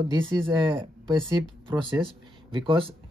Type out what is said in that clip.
This is a passive process because